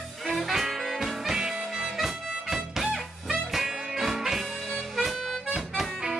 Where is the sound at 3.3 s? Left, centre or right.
Centre.